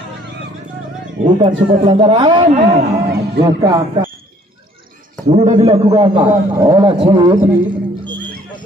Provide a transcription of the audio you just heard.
Bukan sebuah pelanggaran. Jika sudah dilakukan oleh Cip.